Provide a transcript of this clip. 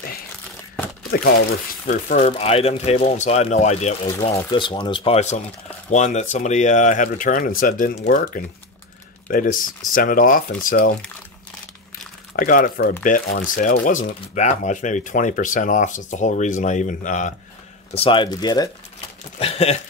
what they call a refurb item table, and so I had no idea what was wrong with this one. It was probably some one that somebody had returned and said didn't work, and they just sent it off, and so I got it for a bit on sale. It wasn't that much, maybe 20% off. So that's the whole reason I even decided to get it.